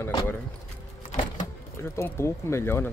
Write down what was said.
Agora. Hoje eu tô um pouco melhor, né?